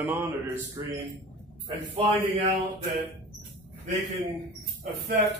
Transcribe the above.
Monitor screen and finding out that they can affect.